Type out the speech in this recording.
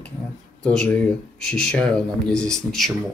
Тоже ее счищаю, она мне здесь ни к чему.